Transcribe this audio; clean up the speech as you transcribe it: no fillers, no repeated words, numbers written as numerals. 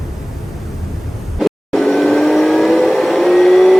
(no speech)